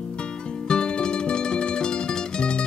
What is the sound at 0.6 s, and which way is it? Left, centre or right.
Music, left.